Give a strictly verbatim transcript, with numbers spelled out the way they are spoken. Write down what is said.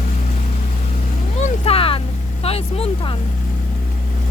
Muntan! To jest Muntan.